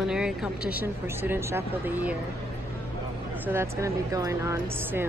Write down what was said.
Culinary competition for Student Chef of the Year. So that's going to be going on soon.